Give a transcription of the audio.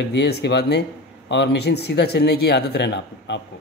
रख दिए इसके बाद में, और मशीन सीधा चलने की आदत रहना आपको।